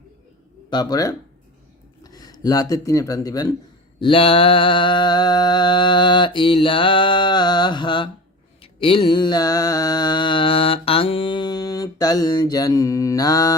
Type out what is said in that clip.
তারপরে লাতে তিনে প্রাণ দিবেন, লা ইলাহা ইল্লা আনতাল।